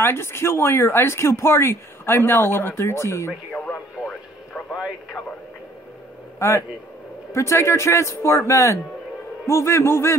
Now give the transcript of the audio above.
I just killed one of your. I just killed party. I'm now level 13. Making a run for it. Provide cover. Alright. Protect our transport men. Move in, move in.